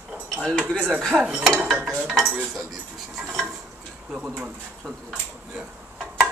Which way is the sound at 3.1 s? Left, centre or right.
Centre.